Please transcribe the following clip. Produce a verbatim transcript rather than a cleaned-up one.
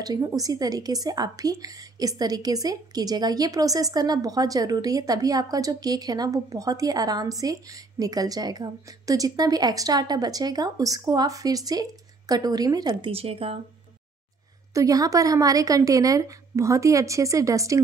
रही हूँ उसी तरीके से आप भी इस तरीके से कीजिएगा। ये प्रोसेस करना बहुत ज़रूरी है, तभी आपका जो केक है ना वो बहुत ही आराम से निकल जाएगा। तो जितना भी एक्स्ट्रा आटा बचेगा उसको आप फिर से कटोरी में रख दीजिएगा। तो यहाँ पर हमारे कंटेनर बहुत ही अच्छे से डस्टिंग।